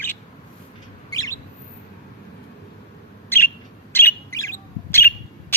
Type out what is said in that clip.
(no speech)